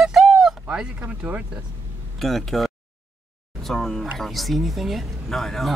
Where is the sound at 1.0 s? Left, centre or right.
Right.